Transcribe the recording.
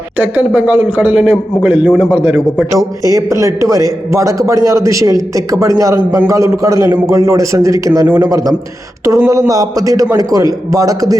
തെക്കൻ ബംഗാൾ ഉൾക്കടലിന് മുകളിൽ ന്യൂനമർദ്ദം രൂപപ്പെട്ടു. ഏപ്രിൽ 8 വരെ വടക്ക് പടിഞ്ഞാറ് ദിശയിൽ തെക്ക് പടിഞ്ഞാറൻ ബംഗാൾ ഉൾക്കടലിന് മുകളിലൂടെ സഞ്ചരിക്കുന്ന ന്യൂനമർദ്ദം തുടർന്നുള്ള 48 മണിക്കൂറിൽ വടക്ക്